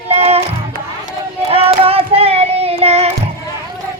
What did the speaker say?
வாசலில.